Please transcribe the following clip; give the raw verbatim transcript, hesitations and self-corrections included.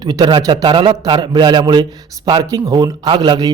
वितरणाच्या ताराला तार मिळाल्यामुळे स्पार्किंग होऊन आग लागली.